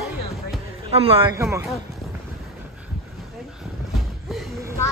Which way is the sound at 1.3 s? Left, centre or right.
Centre.